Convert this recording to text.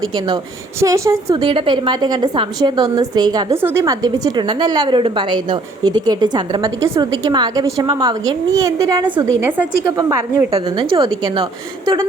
ചോദിക്കുന്നു. ശേഷം സുധിയുടെ പെരുമാറ്റം കണ്ട് സംശയം തോന്നുന്ന ശ്രീകാന്ത് സുധി മദ്യപിച്ചിട്ടുണ്ടെന്ന് എല്ലാവരോടും പറയുന്നു. ഇത് കേട്ട് ചന്ദ്രമതിക്ക് ശ്രുതിക്കും ആകെ വിഷമമാവുകയും നീ എന്തിനാണ് സുധീനെ സച്ചിക്കൊപ്പം പറഞ്ഞു വിട്ടതെന്നും ചോദിക്കുന്നു. തുടർന്ന്.